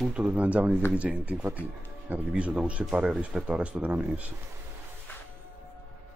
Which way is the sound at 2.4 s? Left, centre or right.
Right.